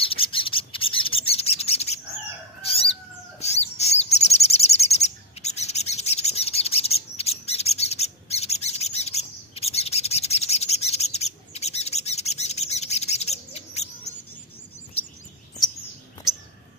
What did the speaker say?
(no speech)